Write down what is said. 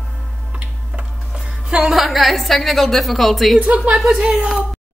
Hold on, guys. Technical difficulty. You took my potato!